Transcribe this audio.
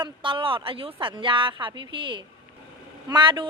ตลอดอายุสัญญาค่ะพี่ๆ มาดู